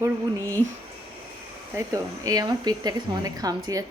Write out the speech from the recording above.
করবুনি, তাই তো? এই আমার পেটটাকে সমানে খামচি যাচ্ছে।